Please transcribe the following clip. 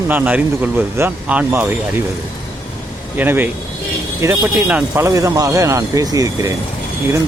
நான் அறிந்து கொள்வதுதான் ஆன்மாவை அறிவது. எனவே இதை பற்றி நான் பலவிதமாக நான் பேசியிருக்கிறேன்.